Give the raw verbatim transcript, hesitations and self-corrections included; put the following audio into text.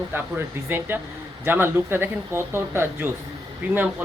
কাপড়ের ডিজাইনটা, জামার লুকটা দেখেন কতটা জোস, প্রিমিয়াম।